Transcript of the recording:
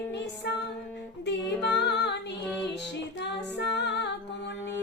নিসা দিবানিশি দাসা কোমল।